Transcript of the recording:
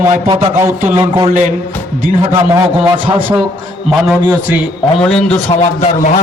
সময় পতাকা উত্তোলন করলেন দিনহাটা মহকুমা শাসক মাননীয় শ্রী অমলেন্দু সমাদ্দার।